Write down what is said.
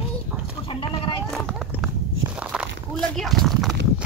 उसको ठंडा लग रहा है इतना, कूल लग गया।